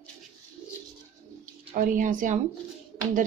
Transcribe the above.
और यहाँ से हम अंदर।